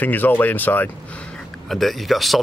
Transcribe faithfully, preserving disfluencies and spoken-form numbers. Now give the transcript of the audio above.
Fingers all the way inside, and uh, you've got a solid.